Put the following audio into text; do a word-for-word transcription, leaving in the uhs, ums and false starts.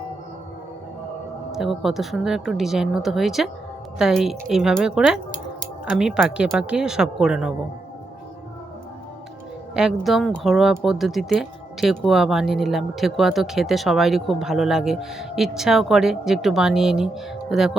দেখো কত সুন্দর একটু ডিজাইন মতো হয়েছে। তাই এইভাবে করে আমি পাকিয়ে পাকিয়ে সব করে নেব। একদম ঘরোয়া পদ্ধতিতে ঠেকুয়া বানিয়ে নিলাম। ঠেকুয়া তো খেতে সবারই খুব ভালো লাগে, ইচ্ছাও করে যে একটু বানিয়ে নিই। তো দেখো।